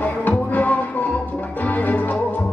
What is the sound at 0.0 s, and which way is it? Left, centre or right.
Music, left.